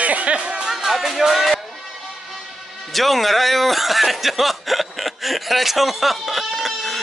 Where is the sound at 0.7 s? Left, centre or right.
Centre.